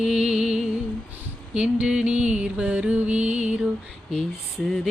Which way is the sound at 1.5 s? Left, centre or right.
Right.